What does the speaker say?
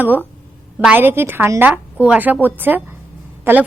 গো, বাইরে কি ঠান্ডা, কুয়াশা পড়ছে। তাহলে।